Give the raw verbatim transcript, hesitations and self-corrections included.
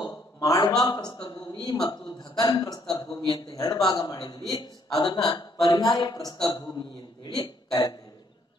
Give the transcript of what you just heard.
ಮಾಳ್ವಾ ಪ್ರಸ್ಥಭೂಮಿ ಮತ್ತು ದಖನ್ ಪ್ರಸ್ಥಭೂಮಿ ಅಂತ ಎರಡು ಭಾಗ ಮಾಡಿದ್ವಿ. ಅದನ್ನ ಪರ್ಯಾಯ ಪ್ರಸ್ಥಭೂಮಿ ಅಂತೇಳಿ ಕರಿತೇವೆ.